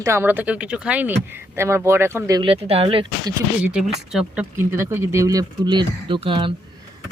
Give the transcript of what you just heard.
তো আমরা তো কেউ কিছু খাইনি, তাই আমার বর এখন দেউলিয়াতে দাঁড়ালো একটু কিছু vegetables chop top কিনতে। দেখো এই যে দেউলিয়া ফুলের দোকান।